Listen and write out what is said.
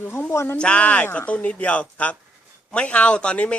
อยู่ข้างบนนั้นด้วย ใช่กระตุ้นนิดเดียวครับ ไม่เอาตอนนี้ไม่